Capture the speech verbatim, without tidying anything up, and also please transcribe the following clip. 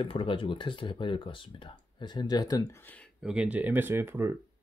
샘플을 가지고 테스트를 해봐야 될 것 같습니다. 그래서 현재 하여튼 여기 이제 엠에스오에프를.